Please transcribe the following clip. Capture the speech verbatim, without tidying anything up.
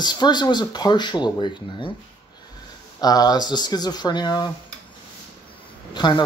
First, it was a partial awakening. Uh, so schizophrenia kind of.